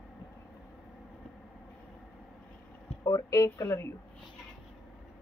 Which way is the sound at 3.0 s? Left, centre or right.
Left.